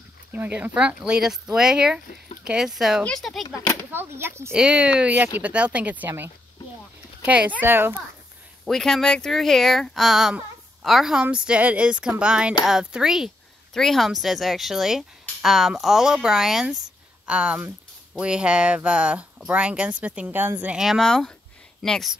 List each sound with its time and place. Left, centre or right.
0.3 s speech: right
0.7 s speech: centre
3.0 s speech: centre
3.4 s speech: left
3.9 s speech: right
4.6 s speech: centre
8.6 s speech: centre
13.7 s speech: centre; by 20.7 s right
20.7 s speech: centre
21.8 s speech: centre